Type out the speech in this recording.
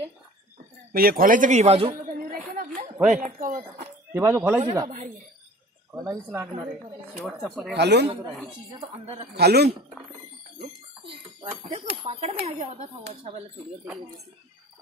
मग हे खोलायचं का ही बाजू? होय, ही बाजू खोलायची का? खोलावीच लागणार आहे, शेवटचा पर्याय. खालून खालून. पकड़ में आ गया होता था वो अच्छा वाला चूड़िया तेरी वजह से.